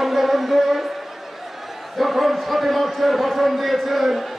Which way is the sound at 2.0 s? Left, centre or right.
Centre.